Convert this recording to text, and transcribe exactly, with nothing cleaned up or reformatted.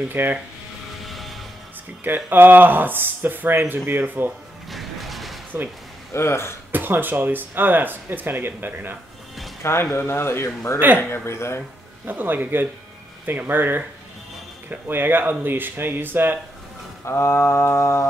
Care. Get, oh, it's, the frames are beautiful. So let me Ugh. Punch all these. Oh, that's it's kind of getting better now. Kinda, now that you're murdering eh. everything. Nothing like a good thing of murder. Can I, wait, I got Unleash. Can I use that? Uh.